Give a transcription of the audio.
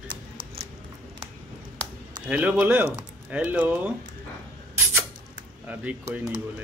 Hello बोले हो, hello. अभी कोई नहीं बोले।